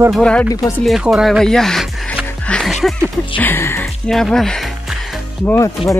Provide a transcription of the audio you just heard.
पर पूरा हड्डी पसली एक हो रहा है भैया। यहाँ पर बहुत बड़े।